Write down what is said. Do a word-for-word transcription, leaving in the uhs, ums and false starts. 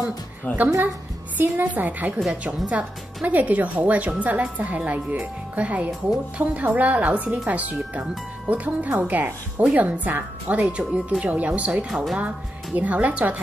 係咁咧，先咧就係睇佢嘅種質。乜嘢叫做好嘅種質咧？就係例如佢係好通透啦，嗱，好似呢塊樹葉咁，好通透嘅，好潤澤，我哋俗語叫做有水頭啦。然後咧再睇。